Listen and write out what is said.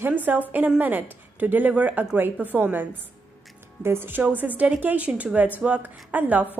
Himself in a minute to deliver a great performance. This shows his dedication towards work and love.